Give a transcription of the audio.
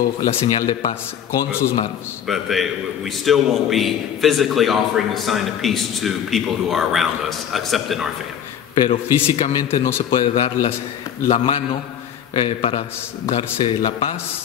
La señal de paz con sus manos. But we still won't be physically offering the sign of peace to people who are around us, except in our family. Pero físicamente no se puede dar la mano para darse la paz.